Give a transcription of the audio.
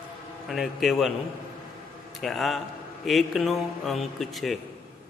અને કહેવાનું કે આ એકનો અંક છે.